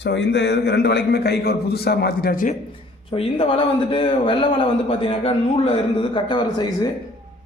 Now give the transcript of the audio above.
So இந்த இதுக்கு ரெண்டு வலைக்குமே கை கவர் புதுசாக மாற்றிட்டாச்சு. ஸோ இந்த வலை வந்துட்டு வெள்ளை வலை வந்து பார்த்தீங்கன்னாக்கா நூலில் இருந்தது, கட்டை விரல் சைஸு.